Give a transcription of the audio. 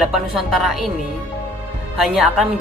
Nusantara ini hanya akan